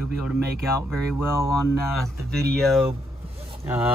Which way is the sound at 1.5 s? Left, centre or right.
Left.